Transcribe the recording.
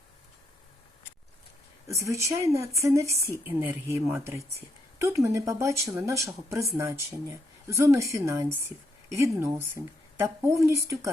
Звичайно, це не всі енергії матриці. Тут ми не побачили нашого призначення, зону фінансів, відносин та повністю.